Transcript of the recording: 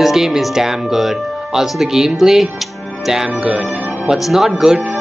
This game is damn good. Also the gameplay, damn good. What's not good